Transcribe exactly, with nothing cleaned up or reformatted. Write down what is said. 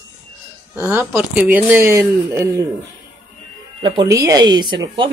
Ajá, porque viene el, el, la polilla y se lo come.